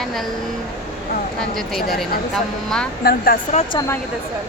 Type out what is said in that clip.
Channel. ನನ್ನ ಜೊತೆ ಇದ್ದಾರೆ ನನ್ನ ತಮ್ಮ. ನನಗೆ ದಸರಾ ಚೆನ್ನಾಗಿದೆ ಸರ್.